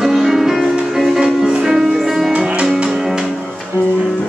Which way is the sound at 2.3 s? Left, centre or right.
Right.